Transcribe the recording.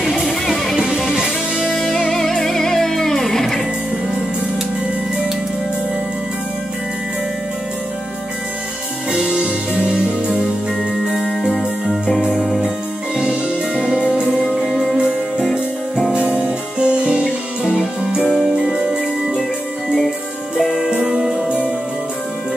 (no speech)